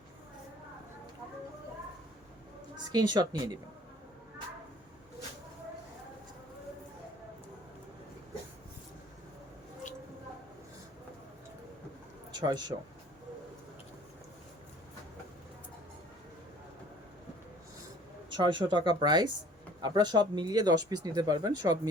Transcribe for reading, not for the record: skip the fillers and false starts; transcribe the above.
Screenshot নিয়ে নেবেন। 600, 600 টাকা প্রাইস। আপনারা সব মিলিয়ে 10 পিস নিতে পারবেন, সব।